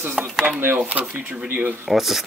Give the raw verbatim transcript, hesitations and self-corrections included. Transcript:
This is the thumbnail for future videos. What's the